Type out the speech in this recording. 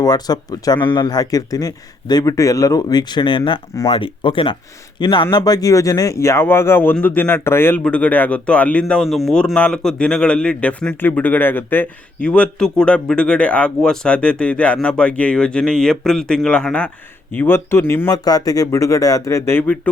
WhatsApp ಚಾನಲ್ನಲ್ಲಿ ಹಾಕಿರ್ತೀನಿ, ದಯವಿಟ್ಟು ಎಲ್ಲರೂ ವೀಕ್ಷಣೆಯನ್ನು ಮಾಡಿ, ಓಕೆನಾ? ಇನ್ನು ಅನ್ನಭಾಗ್ಯ ಯೋಜನೆ ಯಾವಾಗ ಒಂದು ದಿನ ಟ್ರಯಲ್ ಬಿಡುಗಡೆ ಆಗುತ್ತೋ ಅಲ್ಲಿಂದ ಒಂದು 3-4 ದಿನಗಳಲ್ಲಿ ಡೆಫಿನೆಟ್ಲಿ ಬಿಡುಗಡೆ ಆಗುತ್ತೆ. ಇವತ್ತು ಕೂಡ ಬಿಡುಗಡೆ ಆಗುವ ಸಾಧ್ಯತೆ ಇದೆ. ಅನ್ನಭಾಗ್ಯ ಯೋಜನೆ ಏಪ್ರಿಲ್ ತಿಂಗಳ ಹಣ ಇವತ್ತು ನಿಮ್ಮ ಖಾತೆಗೆ ಬಿಡುಗಡೆ ಆದರೆ ದಯವಿಟ್ಟು.